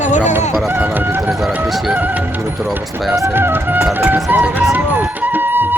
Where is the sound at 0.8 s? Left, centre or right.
Right.